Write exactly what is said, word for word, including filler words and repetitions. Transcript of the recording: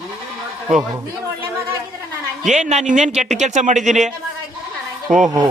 ಓಹೋ. ನೀನ್ ಒಳ್ಳೆ ಮಗ ಆಗಿದ್ರೆ ನಾನು ಹಂಗೆ. ಏನ್ ನಾನು ಇನ್ನೇನು ಕೆಟ್ಟ ಕೆಲಸ ಮಾಡಿದ್ದೀನಿ? ಮಗ ಆಗಿದ್ರೆ ನಾನು ಹಂಗೆ. ಓಹೋ.